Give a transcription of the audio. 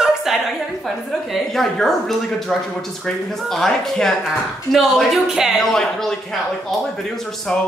So excited. Are you having fun? Is it okay? Yeah, you're a really good director, which is great because I can't act. No, you can't. No, I really can't. Like, all my videos are so